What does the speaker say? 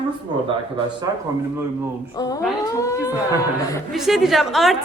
Nasıl bu arada arkadaşlar? Kombinimle uyumlu olmuş. Bence çok güzel. Bir şey diyeceğim. Artık.